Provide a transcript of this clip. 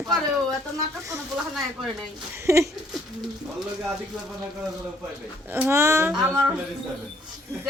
করে ও এত নাটক কোনো পোলা নাই করে নাই। হ্যাঁ। আমার।